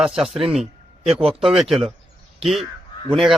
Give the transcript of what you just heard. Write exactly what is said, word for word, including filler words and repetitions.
शास्त्रींनी एक वक्तव्य केलं की गुन्हेगार.